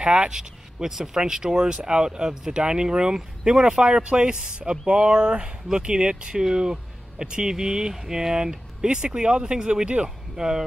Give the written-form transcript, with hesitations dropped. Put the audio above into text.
Hatched with some French doors out of the dining room. They want a fireplace, a bar, looking it to a TV, and basically all the things that we do.